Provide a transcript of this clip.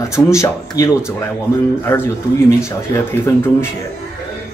从小一路走来，我们儿子有读裕民小学、培丰中学。